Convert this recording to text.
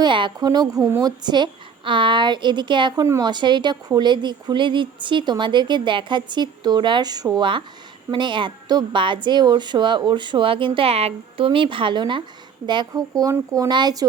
এখনও ঘুমোচ্ছে। আর এদিকে এখন মশারিটা খুলে দিচ্ছি, তোমাদেরকে দেখাচ্ছি তোরার শোয়া। মানে এত বাজে ওর শোয়া, ওর শোয়া কিন্তু একদমই ভালো না। দেখো কোন কোনায়।